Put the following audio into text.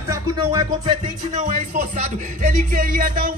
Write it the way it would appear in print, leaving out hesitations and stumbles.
Fraco, não é competente, não é esforçado. Ele queria dar um